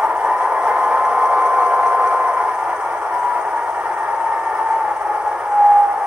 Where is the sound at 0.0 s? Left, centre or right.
Centre.